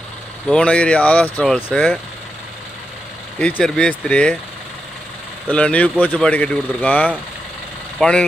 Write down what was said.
Bhuvanagiri Akash travels Eicher BS3. இதில் new coach பாடி கட்டி கொடுத்துருக்கோம். 12.